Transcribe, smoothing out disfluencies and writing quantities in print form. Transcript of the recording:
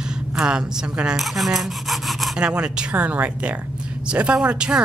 So I'm going to come in and I want to turn right there. So if I want to turn,